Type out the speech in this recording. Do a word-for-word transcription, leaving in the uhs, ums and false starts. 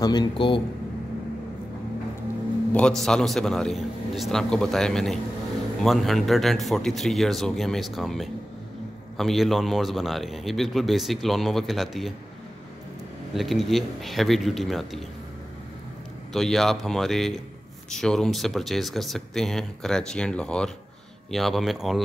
हम इनको बहुत सालों से बना रहे हैं। जिस तरह आपको बताया मैंने, one hundred and forty three years हो गए हमें इस काम में। हम ये लॉन मोवर्स बना रहे हैं। ये बिल्कुल basic lawn mower कहलाती है, लेकिन ये हैवी ड्यूटी में आती है। तो ये आप हमारे शोरूम से परचेज़ कर सकते हैं, कराची एंड लाहौर, या आप हमें ऑनलाइन।